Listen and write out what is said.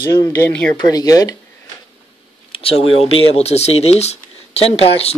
Zoomed in here pretty good, so we will be able to see these. 10 packs,